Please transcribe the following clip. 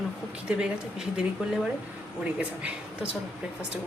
খুব খিদে পেয়ে গেছে, বেশি দেরি করলে এবারে ও রেগে যাবে। তো চলো ব্রেকফাস্টে।